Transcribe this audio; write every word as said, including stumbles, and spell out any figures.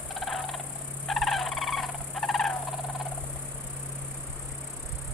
(no speech)